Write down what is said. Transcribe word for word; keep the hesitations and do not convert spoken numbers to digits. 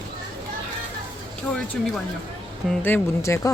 겨울 준비 완료. 근데 문제가.